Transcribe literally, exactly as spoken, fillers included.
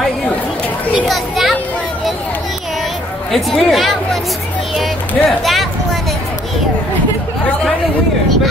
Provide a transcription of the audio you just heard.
You? Because that one is weird. It's weird. That one is weird. Yeah. That one is weird. They're kind of weird.